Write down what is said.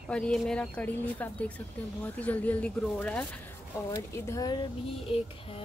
और ये मेरा कड़ी लीफ आप देख सकते हैं, बहुत ही जल्दी जल्दी ग्रो हो रहा है। और इधर भी एक है।